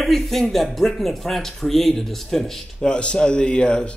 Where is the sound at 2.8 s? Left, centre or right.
Centre.